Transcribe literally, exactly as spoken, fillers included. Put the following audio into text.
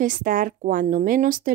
Estar cuando menos te.